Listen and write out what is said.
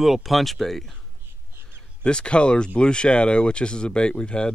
Little punch bait. This color's Blue Shadow, which this is a bait we've had.